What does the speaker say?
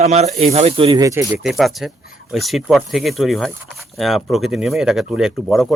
আমার এইভাবে তৈরি হয়েছে, দেখতেই পাচ্ছেন। ওই সিটপট থেকে তৈরি হয় প্রকৃতির নিয়মে। এটাকে তুলে একটু বড় করে।